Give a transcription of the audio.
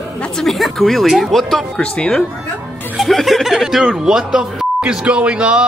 That's a miracle. Can we leave? What the? Christina? Dude, what the f is going on?